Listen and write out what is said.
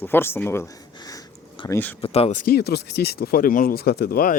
Світлофор встановили. Раніше питали, скільки в Трускавці світлофорів, можна було сказати два.